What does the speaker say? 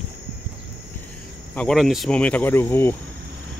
Agora nesse momento agora eu vou